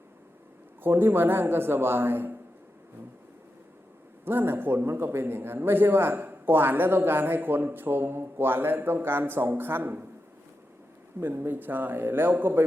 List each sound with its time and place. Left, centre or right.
0.8 s a man's voice: right
4.3 s a man's voice: right
11.2 s a man's voice: right